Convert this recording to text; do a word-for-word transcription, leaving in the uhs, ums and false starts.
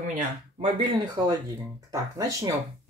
У меня мобильный холодильник. Так, начнем.